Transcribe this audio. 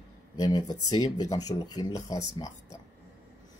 והם מבצעים וגם שולחים לך אסמכתה.